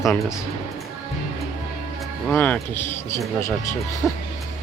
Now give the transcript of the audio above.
Tam jest. No, jakieś dziwne rzeczy.